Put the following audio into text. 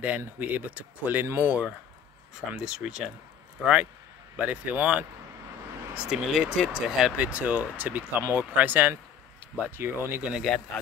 Then we're able to pull in more from this region, right? But if you want, stimulate it to help it to become more present, but you're only going to get a